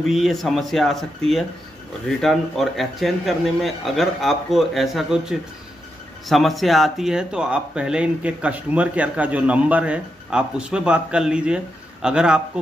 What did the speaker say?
भी ये समस्या आ सकती है रिटर्न और एक्सचेंज करने में। अगर आपको ऐसा कुछ समस्या आती है तो आप पहले इनके कस्टमर केयर का जो नंबर है आप उस पर बात कर लीजिए। अगर आपको